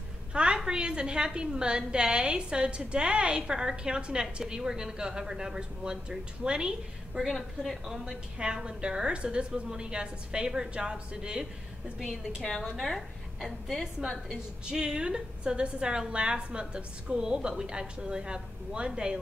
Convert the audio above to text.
Hi friends, and happy Monday. So today for our counting activity, we're going to go over numbers 1 through 20. We're going to put it on the calendar. So this was one of you guys' favorite jobs to do, was being the calendar. And this month is June, so this is our last month of school, but we actually only have one day